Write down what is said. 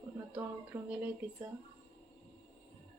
पूर्ण तोंड उतरून गेलं आहे तिचं.